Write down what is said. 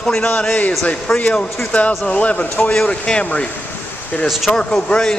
29A is a pre-owned 2011 Toyota Camry. It is charcoal gray.